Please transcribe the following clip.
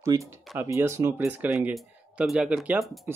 Quit, आप yes no press करेंगे तब जाकर के आप।